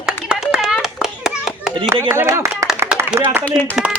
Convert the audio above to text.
এদিকে গিয়ে যাবে, জোরে হাততালি।